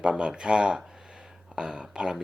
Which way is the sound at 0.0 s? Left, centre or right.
Right.